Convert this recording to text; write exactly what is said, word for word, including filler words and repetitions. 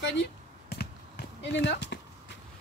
Fanny, Elena.